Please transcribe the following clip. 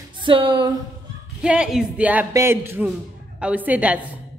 So here is their bedroom. I would say that.